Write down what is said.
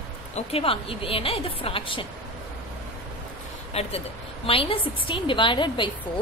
ஓகேவா? இது ஏன்னா இது ஃப்ராக்ஷன். அடுத்தது -16 divided by 4.